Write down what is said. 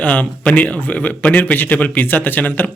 Paneer vegetable pizza, त्याच्यानंतर.